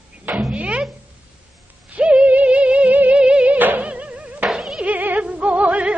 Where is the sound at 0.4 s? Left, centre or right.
Right.